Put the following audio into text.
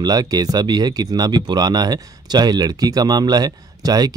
कैसा भी है, कितना भी पुराना है, चाहे लड़की का मामला है, चाहे।